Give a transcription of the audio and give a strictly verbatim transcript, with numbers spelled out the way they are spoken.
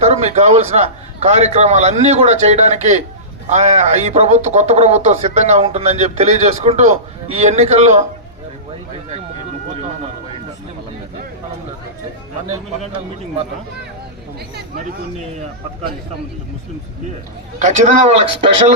మీకు కావాల్సిన కార్యక్రమాలన్నీ కూడా చేయడానికి ఈ ప్రభుత్వం, కొత్త ప్రభుత్వం సిద్ధంగా ఉంటుందని చెప్పి తెలియజేసుకుంటూ ఈ ఎన్నికల్లో మరి కొన్ని పథకాలు ఇస్తామని ముస్లిమ్స్కి. ఖచ్చితంగా వాళ్ళకి స్పెషల్.